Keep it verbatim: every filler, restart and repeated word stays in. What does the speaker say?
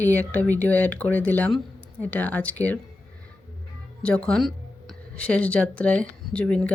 এই একটা video add করে দিলাম, এটা আজকের, যখন শেষ যাত্রায় জুবিন।